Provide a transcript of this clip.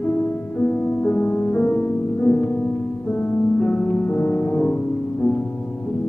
(no speech)